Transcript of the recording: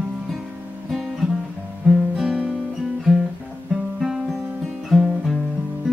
(no speech)